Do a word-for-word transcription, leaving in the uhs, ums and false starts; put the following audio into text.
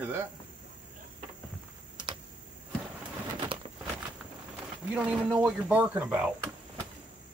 Hear that? You don't even know what you're barking about.